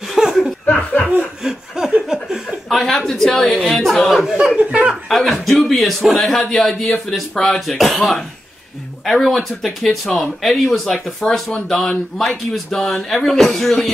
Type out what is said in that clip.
I have to tell you, Anton, I was dubious when I had the idea for this project, but everyone took the kids home. Eddie was like the first one done. Mikey was done. Everyone was really